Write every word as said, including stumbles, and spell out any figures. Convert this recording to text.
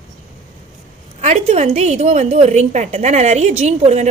அடுத்து வந்து இதுவும் வந்து ஒரு ரிங் பேட்டர்ன் தான். நான் நிறைய ஜீன் போடுவேன்.